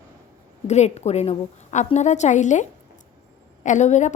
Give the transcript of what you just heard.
Great করে নেব। আপনারা চাইলে অ্যালোভেরা।